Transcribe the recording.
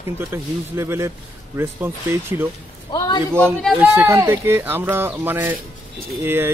কিন্তু একটা হিউজ লেভেলের রেসপন্স পেয়েছিল এবং সেখান থেকে আমরা মানে।